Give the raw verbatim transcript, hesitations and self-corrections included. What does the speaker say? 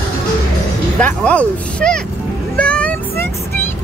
That, oh shit, nine sixty.